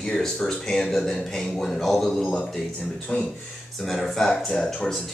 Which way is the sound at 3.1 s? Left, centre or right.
Left.